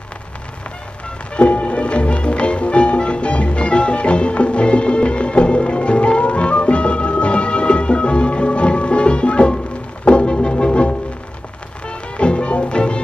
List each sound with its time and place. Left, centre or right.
1.3 s music: left